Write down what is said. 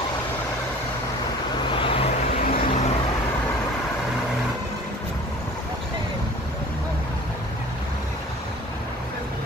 (no speech)